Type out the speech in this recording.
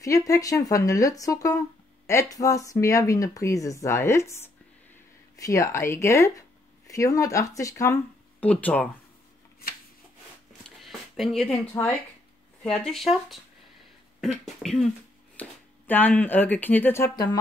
4 Päckchen Vanillezucker, etwas mehr wie eine Prise Salz, 4 Eigelb, 480 Gramm Butter. Wenn ihr den Teig fertig habt, dann geknetet habt, dann